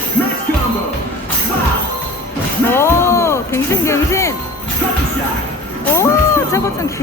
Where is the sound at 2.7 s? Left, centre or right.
Centre.